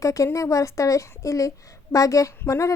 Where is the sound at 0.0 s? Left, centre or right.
Left.